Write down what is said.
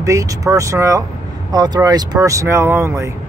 Beach personnel, authorized personnel only.